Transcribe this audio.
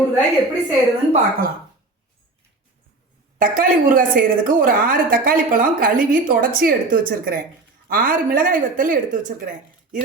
ஊறுகாய் எப்படி செய்கிறதுன்னு பார்க்கலாம். தக்காளி ஊறுகாய் செய்கிறதுக்கு ஒரு 6 தக்காளி பழம் கழுவி தொடச்சி எடுத்து வச்சுருக்கிறேன். 6 மிளகாய் வத்தல் எடுத்து வச்சுருக்கிறேன்.